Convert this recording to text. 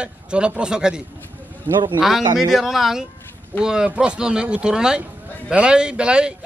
chono proshno khaidi. Ang media rokno ang proshno ni uttor rwnai belai belai.